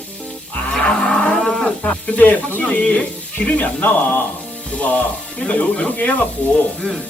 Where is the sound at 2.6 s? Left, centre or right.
Left.